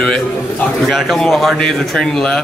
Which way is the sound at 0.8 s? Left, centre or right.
Centre.